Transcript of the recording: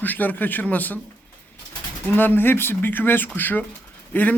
Kuşları kaçırmasın. Bunların hepsi bir kümes kuşu. Elim.